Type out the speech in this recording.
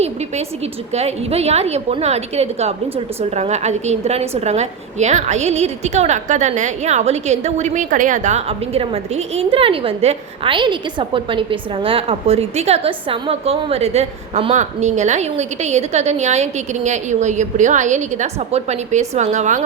இப்படி பேசிக்கிட்டு இருக்க, இவ யார் என் பொண்ணை அடிக்கிறதுக்கு அப்படின்னு சொல்லிட்டு சொல்கிறாங்க. அதுக்கு இந்திராணி சொல்கிறாங்க, ஏன் அயலி ரித்திகாவோட அக்கா தானே, ஏன் அவளுக்கு எந்த உரிமையும் கிடையாதா அப்படிங்கிற மாதிரி இந்திராணி வந்து அயலிக்கு சப்போர்ட் பண்ணி பேசுகிறாங்க. அப்போ ரித்திகாவுக்கு செம்ம கோவம் வருது. அம்மா நீங்களாம் இவங்க கிட்ட எதுக்காக நியாயம் கேட்குறீங்க, இவங்க எப்படியோ அயலிக்கு தான் சப்போர்ட் பண்ணி பேசுவாங்க, வாங்க.